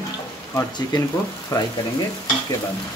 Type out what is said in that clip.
और चिकन को फ्राई करेंगे उसके बाद।